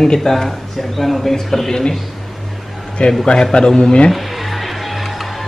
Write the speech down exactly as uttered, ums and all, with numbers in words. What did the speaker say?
Kita siapkan obeng seperti ini, kayak buka head pada umumnya.